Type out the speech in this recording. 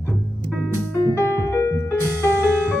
(no speech)